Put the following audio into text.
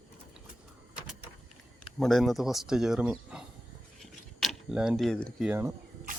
നമ്മുടെ ഇന്നത്തെ first ചേർമീൻ land ചെയ്തിരിക്കുകയാണ്.